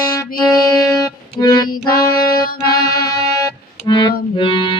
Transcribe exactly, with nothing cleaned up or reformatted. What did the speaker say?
রে গা মা। আমি।